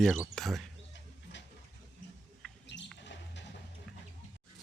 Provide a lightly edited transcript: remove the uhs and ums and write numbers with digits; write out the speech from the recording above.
ইয়ে করতে হয়।